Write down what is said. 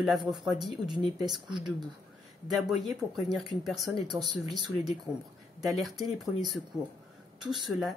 Lave refroidie ou d'une épaisse couche de boue. D'aboyer pour prévenir qu'une personne est ensevelie sous les décombres. D'alerter les premiers secours. Tout cela.